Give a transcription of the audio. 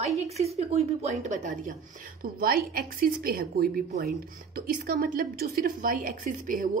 Y axis पे कोई भी पॉइंट बता दिया तो वाई एक्सिस पे है कोई भी पॉइंट, तो इसका मतलब जो सिर्फ वाई एक्सिस पे है वो।